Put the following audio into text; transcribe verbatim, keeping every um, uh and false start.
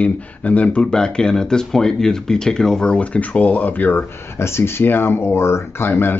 And then boot back in. At this point, you'd be taken over with control of your S C C M or client management.